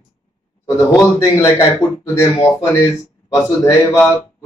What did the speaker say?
So the whole thing, like I put to them often, is Vasudhaiva.